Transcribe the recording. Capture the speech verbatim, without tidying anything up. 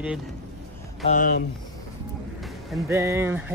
Um, and then I